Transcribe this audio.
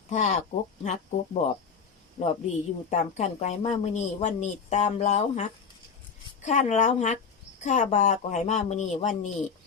ถ้ากกหักกกบอบ หลอบดีอยู่ตามขั้นไกลมามื้อนี้วันนี้ตามเล้าหัก ข้านเล้าหักข้าบาก็ให้มามื้อนี้วันนี้